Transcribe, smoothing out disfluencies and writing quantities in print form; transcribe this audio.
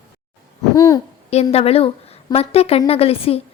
ಹ್ಞೂ ಎಂದವಳು ಮತ್ತೆ ಕಣ್ಣಗಲಿಸಿ.